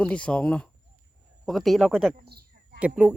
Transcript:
รุ่นที่สองเนาะ ปกติเราก็จะ เก็บลูก